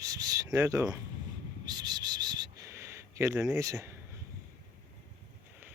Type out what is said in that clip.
Pis, pis. Nerede o? Pis, pis, pis, pis. Geldi neyse.